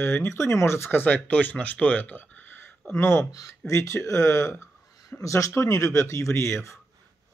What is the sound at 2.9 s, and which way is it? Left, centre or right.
Speech, left.